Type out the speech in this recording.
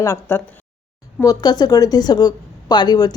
लागतात. मोदकाचं गणित हे सगळं पारीवरती.